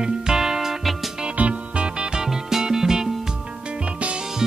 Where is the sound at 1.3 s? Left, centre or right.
Right; by 3.0 s centre.